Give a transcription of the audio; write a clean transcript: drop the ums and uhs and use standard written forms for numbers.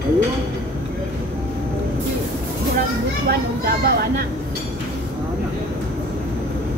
Murag Butuan og Davao ana. Ana.